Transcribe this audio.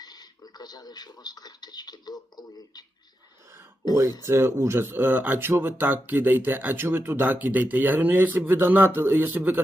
Ви казали, що у вас карточки блокують. Ой, це ужас. А чого ви так кидаєте? А чого ви туди кидаєте? Я говорю, ну якщо б ви донатили, якщо б ви